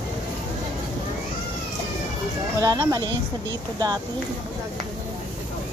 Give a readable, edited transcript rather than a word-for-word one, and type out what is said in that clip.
Wala na, malinis na dito dati.